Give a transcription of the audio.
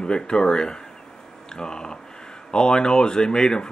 Victoria. All I know is they made them.